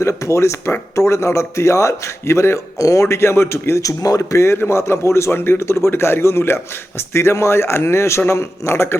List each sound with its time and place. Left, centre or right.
0.0 s a man's voice: left
3.8 s a man's voice: left